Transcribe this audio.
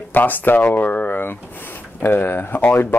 Pasta or oil.